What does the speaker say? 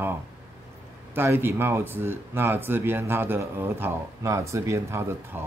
戴一顶帽子，那这边他的额头，那这边他的头。